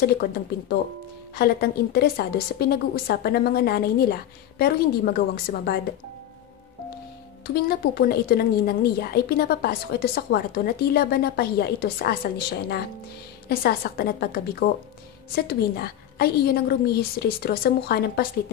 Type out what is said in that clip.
Sa likod ng pinto. Halatang interesado sa pinag-uusapan ng mga nanay nila pero hindi magawang sumabad. Tuwing napupuna ito ng ninang niya ay pinapapasok ito sa kwarto na tila ba napahiya ito sa asal ni Shena. Nasasaktan at pagkabigo. Sa tuwina ay iyon ang rumihistro sa mukha ng paslit.